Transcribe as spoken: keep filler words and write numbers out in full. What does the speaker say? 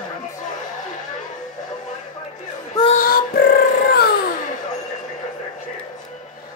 Ah,